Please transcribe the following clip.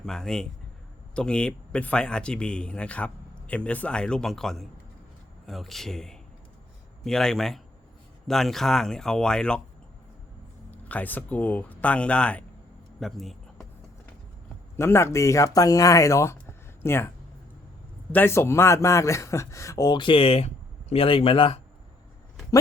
มานี่ ตรงนี้เป็นไฟ RGB นะครับ MSI รูปมังกร โอเค มีอะไรอีกไหม ด้านข้างนี่เอาไว้ล็อก ไขสกรูตั้งได้แบบนี้ น้ำหนักดีครับ ตั้งง่ายเนาะเนี่ย ได้สมมาตรมากเลย โอเค มีอะไรอีกไหมล่ะ